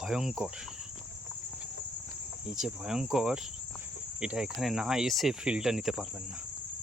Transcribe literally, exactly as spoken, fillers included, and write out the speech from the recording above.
ভয়ঙ্কর, এই যে ভয়ঙ্কর, এটা এখানে না এসে ফিলটা নিতে পারবেন না।